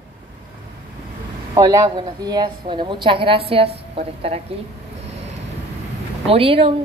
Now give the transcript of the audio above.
Hola, buenos días. Bueno, muchas gracias por estar aquí. Murieron